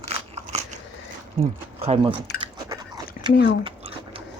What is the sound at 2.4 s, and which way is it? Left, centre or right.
Dog, centre.